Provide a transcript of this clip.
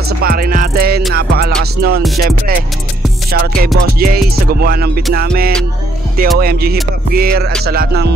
Sa pare natin, napakalakas nun. Siyempre, shoutout kay Boss J sa gumawa ng beat namin, TOMG Hip Hop Gear, at sa lahat ng